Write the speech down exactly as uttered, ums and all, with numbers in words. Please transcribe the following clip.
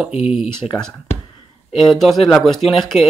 y, y se casan. Entonces la cuestión es que